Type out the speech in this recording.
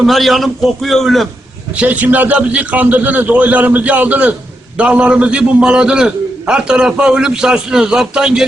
Her yanım kokuyor ölüm. Seçimlerde bizi kandırdınız, oylarımızı aldınız. Dağlarımızı bombaladınız. Her tarafa ölüm saçtınız. Zaptan geri.